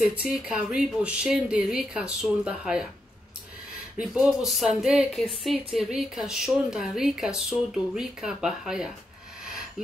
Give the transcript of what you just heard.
Seti karibo shende rika sonda haya. Ribobo sande kesite rika shonda rika sodo rika bahaya.